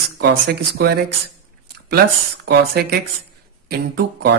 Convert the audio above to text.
Cosec square x plus cosec x into cot.